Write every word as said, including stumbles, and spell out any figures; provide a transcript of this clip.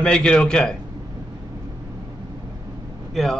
Make it okay. Yeah.